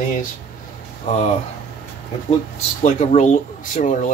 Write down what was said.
These. It looks like a real similar.